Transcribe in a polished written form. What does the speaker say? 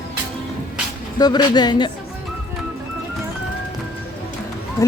Добрий день.